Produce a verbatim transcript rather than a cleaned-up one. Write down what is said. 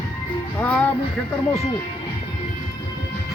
હા, હું ખેતરમાં છું.